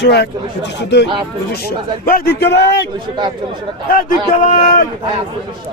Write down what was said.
1, 2502, 2500। ভাই দিকে ভাই, দিকে ভাই।